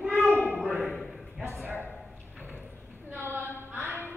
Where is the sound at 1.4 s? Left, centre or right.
Right.